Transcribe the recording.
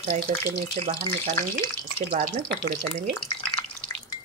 Fry करके मैं इसे बाहर निकालूंगी, उसके बाद में पकौड़े तलेंगे।